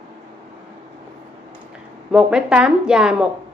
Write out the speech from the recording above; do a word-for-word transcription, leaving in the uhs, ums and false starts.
một mét tám, dài một.